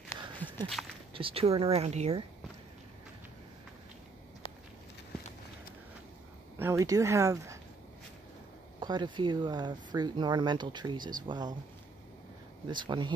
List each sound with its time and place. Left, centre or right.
0.4 s walk: centre
0.8 s a sound: centre
1.1 s speech: right
6.6 s speech: centre
8.7 s speech: centre
12.6 s speech: centre